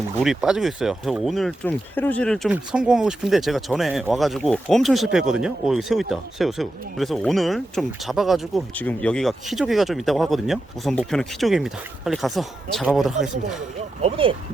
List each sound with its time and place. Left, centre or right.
0.2 s speech: centre
14.0 s speech: right